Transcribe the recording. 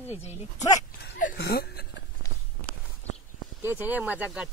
के छैन, मजाक।